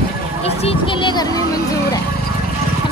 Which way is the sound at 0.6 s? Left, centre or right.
Centre.